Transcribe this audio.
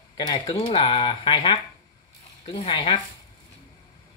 Cái này cứng là 2H, cứng 2H.